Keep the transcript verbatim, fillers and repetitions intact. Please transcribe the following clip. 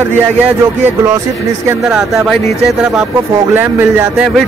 दिया गया है, जो कि एक ग्लॉसी फिनिश के अंदर आता है भाई। नीचे की तरफ आपको फॉग लैम्प मिल जाते हैं विद।